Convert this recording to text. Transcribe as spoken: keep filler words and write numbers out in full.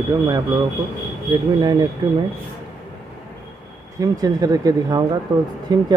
Video में आप लोगों को Redmi nine active में थीम चेंज करके दिखाऊंगा। तो थीम क्या।